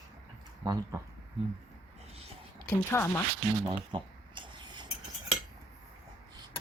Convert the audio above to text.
맛있다. 괜찮아, 맛? 맛있어.